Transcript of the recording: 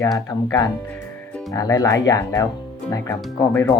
ทำการ หลาย ๆ อย่างแล้วนะครับ ก็ไม่รอ